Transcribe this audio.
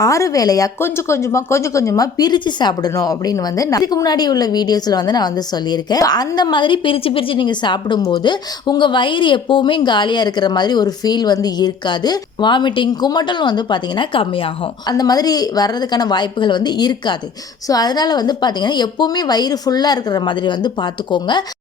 6 வேளையாக கொஞ்சம் கொஞ்சமாக கொஞ்சம் கொஞ்சமாக பிரித்து சாப்பிடணும் அப்படின்னு வந்து நான் இதுக்கு முன்னாடி உள்ள வீடியோஸில் வந்து நான் வந்து சொல்லியிருக்கேன். அந்த மாதிரி பிரித்து பிரித்து நீங்கள் சாப்பிடும்போது உங்கள் வயிறு எப்போவுமே காலியாக இருக்கிற மாதிரி ஒரு ஃபீல் வந்து இருக்காது. வாமிட்டிங், குமட்டல் வந்து பார்த்தீங்கன்னா கம்மியாகும். அந்த மாதிரி வர்றதுக்கான வாய்ப்புகள் வந்து இருக்காது. ஸோ அதனால் வந்து பார்த்தீங்கன்னா எப்போவுமே வயிறு ஃபுல்லாக இருக்கிற மாதிரி வந்து பார்த்துக்கோங்க.